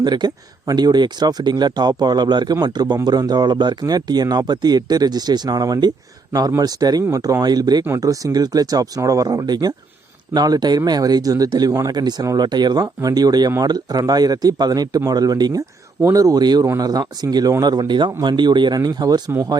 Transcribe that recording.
இருக்கு. வண்டியோட extra ஃபிட்டிங்கில் top அவைலபிளாக இருக்குது மற்றும் பம்பர் வந்து அவைலபிளாக இருக்குங்க. TN 48 registration ஆன வண்டி. நார்மல் ஸ்டேரிங் மற்றும் ஆயில் பிரேக் மற்றும் சிங்கிள் கிளச் ஆப்ஷனோட வர்ற வண்டிங்க. நாலு டயருமே ஆவரேஜ் வந்து தெளிவான கண்டிஷன் உள்ள டயர் தான். வண்டியுடைய மாடல் 2018 மாடல் வண்டிங்க. ஓனர் ஒரே ஒரு ஓனர் தான், சிங்கிள் ஓனர் வண்டி தான். வண்டியுடைய ரன்னிங் ஹவர்ஸ்.